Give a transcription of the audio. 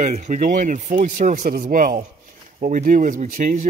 We go in and fully service it as well. What we do is we change the